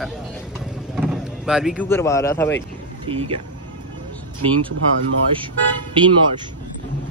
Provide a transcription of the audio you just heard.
Barbecue करवा रहा था भाई, ठीक है। Dean Subhan Marsh, Dean Marsh.